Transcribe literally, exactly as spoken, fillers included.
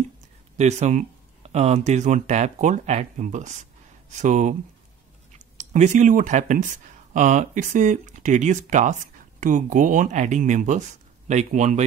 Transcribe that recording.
There is some uh, there is one tab called add members. So basically what happens, uh, it's a tedious task to go on adding members like one by